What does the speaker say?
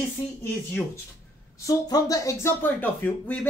DC is used. So from the exam point of view, we may